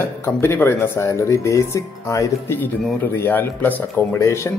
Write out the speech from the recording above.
Company പറയുന്ന salary basic 1200 riyal plus accommodation.